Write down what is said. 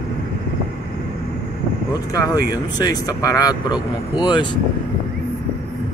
Outro carro aí, eu não sei se tá parado por alguma coisa.